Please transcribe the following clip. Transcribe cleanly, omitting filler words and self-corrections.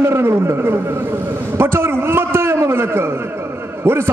സംഘടനകളുണ്ട്. പക്ഷെ ഒരു ഉമ്മത്തെ എന്ന നിലക്ക് ഒരു